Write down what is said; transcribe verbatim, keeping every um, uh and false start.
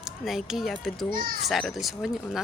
на який я піду в середу. Сьогодні у нас.